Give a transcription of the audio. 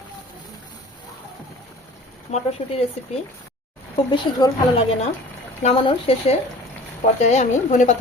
মটরশুঁটি রেসিপি। খুব বেশি ঝোল ভালো লাগে না। নামানোর শেষে পর্যায়ে আমি ধনেপাতা।